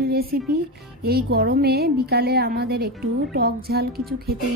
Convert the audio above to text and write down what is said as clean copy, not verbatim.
Recipe. এই গরমে বিকালে আমাদের একটু টক ঝাল কিছু খেতে।